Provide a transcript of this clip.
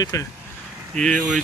ये।